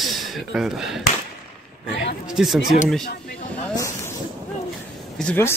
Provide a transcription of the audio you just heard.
Alter. Nee, ich distanziere mich. Wieso wirfst